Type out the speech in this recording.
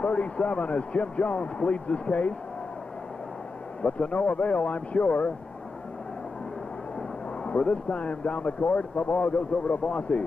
37 as Jim Jones pleads his case. But to no avail, I'm sure. For this time down the court, the ball goes over to Bossie.